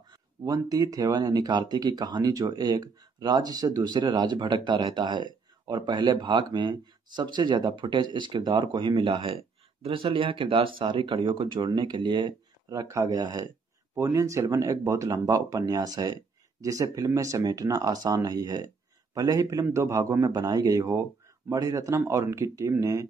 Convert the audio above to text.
वंती थेवन यानी कार्तिक की कहानी, जो एक राज्य से दूसरे राज्य भटकता रहता है और पहले भाग में सबसे ज़्यादा फुटेज इस किरदार को ही मिला है। दरअसल यह किरदार सारी कड़ियों को जोड़ने के लिए रखा गया है। पोन्नियिन सेल्वन एक बहुत लंबा उपन्यास है जिसे फिल्म में समेटना आसान नहीं है। भले ही फिल्म दो भागों में बनाई गई हो, मणिरत्नम और उनकी टीम ने।